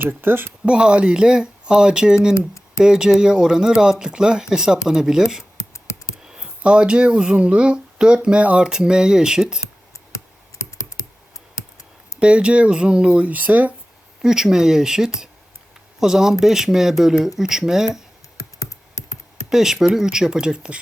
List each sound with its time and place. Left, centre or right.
0.0 s speech: right
0.6 s speech: right
5.5 s a sound: left
6.2 s a sound: centre
6.6 s speech: right
12.2 s speech: right
14.2 s speech: centre
19.5 s speech: centre